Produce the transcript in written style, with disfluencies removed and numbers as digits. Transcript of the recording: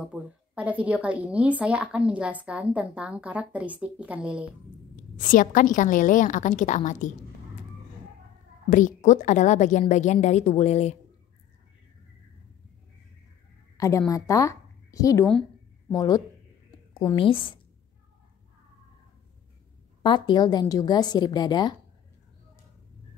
Pada video kali ini saya akan menjelaskan tentang karakteristik ikan lele. Siapkan ikan lele yang akan kita amati. Berikut adalah bagian-bagian dari tubuh lele. Ada mata, hidung, mulut, kumis, patil, dan juga sirip dada.